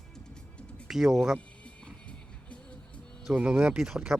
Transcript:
พี่โอครับ ส่วนตรงนี้พี่ทศครับ